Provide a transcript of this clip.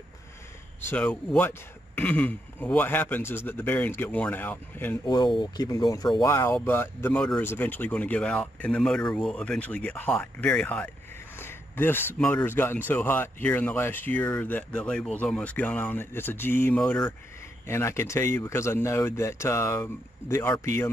So what happens is that the bearings get worn out, and oil will keep them going for a while, but the motor is eventually going to give out, and the motor will eventually get hot, very hot. This motor has gotten so hot here in the last year that the label's almost gone on it. It's a GE motor, and I can tell you because I know that the RPM.